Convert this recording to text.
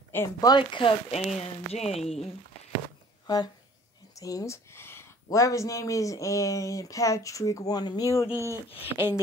And Buttercup and Jenny Hutchins, whatever his name is, and Patrick won immunity, and.